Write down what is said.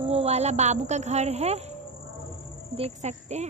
वो वाला बाबू का घर है, देख सकते हैं।